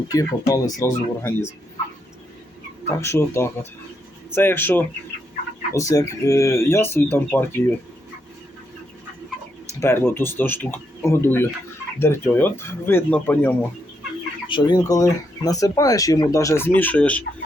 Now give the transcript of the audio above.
Білки попали зразу в організм. Так що так от. Це якщо ось як я свою там партію перву ту 100 штук годую дертьою, от видно по ньому, що він коли насипаєш йому, навіть змішуєш.